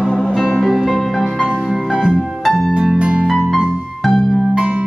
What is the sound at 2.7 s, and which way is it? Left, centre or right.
Harp, centre.